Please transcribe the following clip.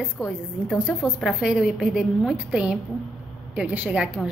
Coisas. Então, se eu fosse pra feira, eu ia perder muito tempo. Eu ia chegar aqui umas